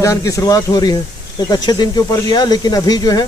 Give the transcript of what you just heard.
रमजान की शुरुआत हो रही है, एक अच्छे दिन के ऊपर भी आया, लेकिन अभी जो है।